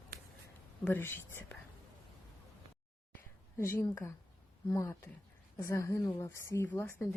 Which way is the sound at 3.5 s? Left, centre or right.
Left.